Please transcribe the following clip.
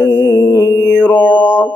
كثيرا.